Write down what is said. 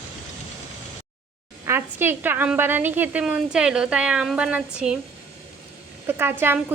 আজকে একটু আম বানানি খেতে মন চাইলো, তাই আম বানাচ্ছি। তো কাঁচা আম।